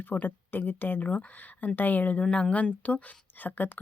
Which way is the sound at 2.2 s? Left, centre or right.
Left.